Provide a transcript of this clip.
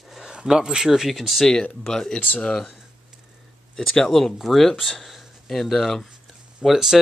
I'm not for sure if you can see it, but it's got little grips, and what it says.